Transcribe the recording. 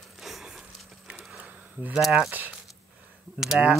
That.